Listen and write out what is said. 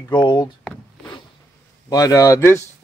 Gold. But this